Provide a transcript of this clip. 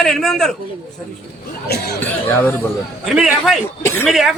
800. 50 రూపాయలు. 850, 850.